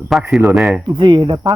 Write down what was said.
পাকছিল নে? জি, এটা।